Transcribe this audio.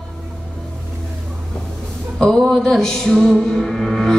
עוד אשוב.